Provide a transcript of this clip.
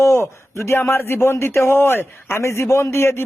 যদি আমার জীবন দিতে হয়, আমি জীবন দিয়ে দিব।